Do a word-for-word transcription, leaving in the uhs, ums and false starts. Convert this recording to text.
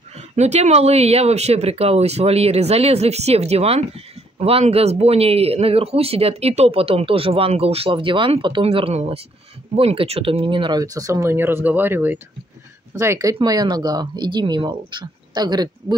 Ну, те малые, я вообще прикалываюсь в вольере. Залезли все в диван. Ванга с Боней наверху сидят. И то потом тоже Ванга ушла в диван, потом вернулась. Бонька что-то мне не нравится, со мной не разговаривает. Зайка, это моя нога, иди мимо лучше. Так, говорит,